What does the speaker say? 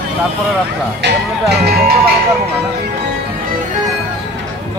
তারপরে রাস্তা। পারবো না।